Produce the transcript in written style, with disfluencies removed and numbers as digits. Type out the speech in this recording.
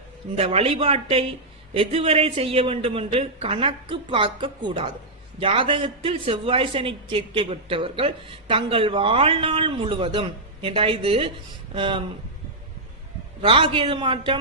இந்த வழிபாட்டை எதுவரை செய்ய வேண்டும் என்று கணக்கு பார்க்க கூடாது. ஜாதகத்தில் செவ்வாய் சனி சேர்க்கை பெற்றவர்கள் தங்கள் வாழ்நாள் முழுவதும் என்றால் இது ராகுகேது மாற்றம்.